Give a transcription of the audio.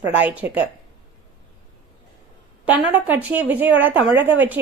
ஆயிட்டு இருக்கு. தன்னோட கட்சி விஜயோட தமிழக வெற்றி.